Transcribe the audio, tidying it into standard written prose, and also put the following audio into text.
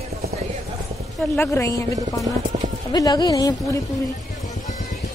लग रही है अभी दुकानें, अभी लगी नहीं है पूरी पूरी।